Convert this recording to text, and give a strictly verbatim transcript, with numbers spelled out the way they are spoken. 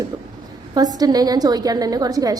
First തന്നെ ഞാൻ ചോദിക്കാണ്ട് തന്നെ കുറച്ച് ക്യാഷ്.